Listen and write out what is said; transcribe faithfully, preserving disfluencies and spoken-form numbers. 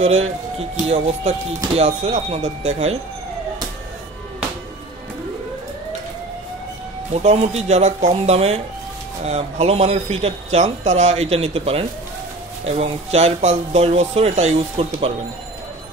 ভিতরে কি কি অবস্থা, কি কি আছে আপনাদের দেখাই। মোটামুটি যারা কম দামে ভালো মানের ফিল্টার চান তারা এটা নিতে পারেন এবং চার পাঁচ দশ বছর এটা ইউজ করতে পারবেন।